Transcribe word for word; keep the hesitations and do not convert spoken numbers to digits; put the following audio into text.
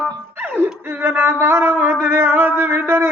ఇక నా బాణం పోతుంది కావచ్చు బిడ్డని.